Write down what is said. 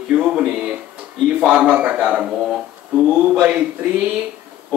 క్యూబ్ని ఈ ఫార్ములా ప్రకారము 2/3.